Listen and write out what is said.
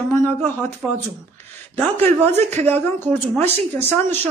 Ժամանակահատվածում։ Դա գրված է քրեական գործում, այսինքն սա։